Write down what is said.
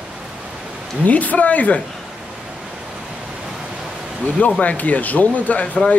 Niet wrijven. Doe het nog maar een keer zonder te wrijven.